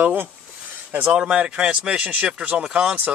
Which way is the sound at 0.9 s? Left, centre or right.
Right.